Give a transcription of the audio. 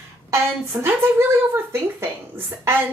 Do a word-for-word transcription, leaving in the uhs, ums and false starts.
And sometimes I really overthink things. And